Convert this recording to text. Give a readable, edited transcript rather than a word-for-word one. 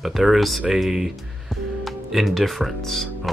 But there is a indifference.